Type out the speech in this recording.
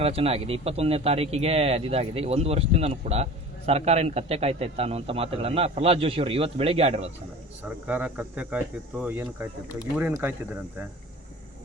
ರಚನೆ ಆಗಿದೆ, 21ನೇ ತಾರೀಕಿಗೆ ಅದಿದಾಗಿದೆ. ಒಂದು ವರ್ಷದಿಂದನೂ ಕೂಡ ಸರ್ಕಾರ ಏನು ಕತ್ತೆ ಕಾಯ್ತಾ ಇತ್ತ ಅನ್ನುವಂಥ ಮಾತುಗಳನ್ನ ಪ್ರಹ್ಲಾದ್ ಜೋಶಿ ಅವರು ಇವತ್ತು ಬೆಳಗ್ಗೆ ಆಡಿರೋದು ಸರ್. ಸರ್ಕಾರ ಕತ್ತೆ ಕಾಯ್ತಿತ್ತು, ಏನು ಕಾಯ್ತಿತ್ತು, ಇವ್ರೇನು ಕಾಯ್ತಿದ್ರಂತೆ?